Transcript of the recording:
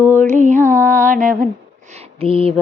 ஒளியானவன். தீப.